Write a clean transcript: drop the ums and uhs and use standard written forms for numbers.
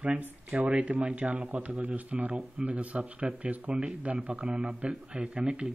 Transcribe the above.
Friends, ఎవరైతే మన channel కొత్తగా చూస్తున్నారో ముందుగా సబ్స్క్రైబ్ చేసుకోండి. దాని పక్కన ఉన్న బెల్ ఐకాన్ని క్లిక్.